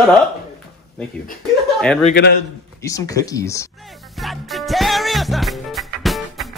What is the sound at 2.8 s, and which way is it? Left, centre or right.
Speech, centre.